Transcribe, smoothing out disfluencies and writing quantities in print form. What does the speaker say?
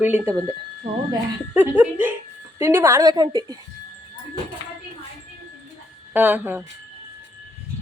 ಬೀಳಿ ಅಂತ ಬಂದೆ. ಹೌದಾ? ತಿಂಡಿ ಮಾಡ್ಬೇಕಂಟಿ. ಹಾಂ ಹಾಂ.